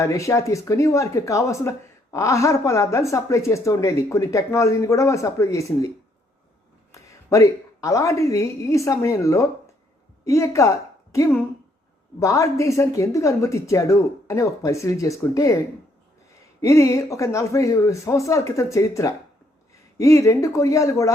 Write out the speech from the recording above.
Russia తీసుకుని వారికి కావాల్సిన ఆహార పదార్థాలు సప్లై చేస్తూ ఉండేది. కొన్ని టెక్నాలజీని కూడా వారు సప్లై చేసింది. మరి అలాంటిది ఈ సమయంలో ఈ యొక్క కిమ్ భారతదేశానికి ఎందుకు అనుమతి ఇచ్చాడు అని ఒక పరిశీలన చేసుకుంటే, ఇది ఒక 40 సంవత్సరాల క్రితం చరిత్ర. ఈ రెండు కొరియాలు కూడా.